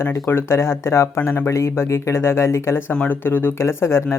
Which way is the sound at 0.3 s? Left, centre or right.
Left.